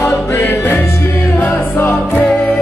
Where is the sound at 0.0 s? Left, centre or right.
Left.